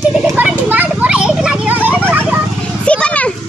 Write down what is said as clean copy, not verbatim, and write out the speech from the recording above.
ଦିଦିଙ୍କର ଡିମାଣ୍ଡ ମୋର ଏଇଠି ଲାଗିବ, ଏଇଠି ଲାଗିବ। ଶିବନା।